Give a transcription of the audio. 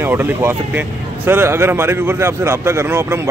Order लिखवा सकते हैं। सर अगर हमारे व्यूवर्स ने आपसे राब्ता करना हो, अपना।